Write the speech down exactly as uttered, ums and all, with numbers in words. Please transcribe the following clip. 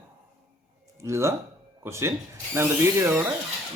இதுதான் கொஸ்டின். நான் இந்த வீடியோவோட.